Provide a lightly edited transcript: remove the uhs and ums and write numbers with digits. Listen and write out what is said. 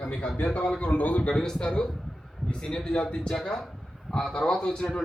మీకు అభ్యర్థి వాళ్ళకి 2 రోజులు గడువిస్తారు. ఈ సీనియర్ జాబితా ఇచ్చాక ఆ తర్వాత వచ్చినటువంటి.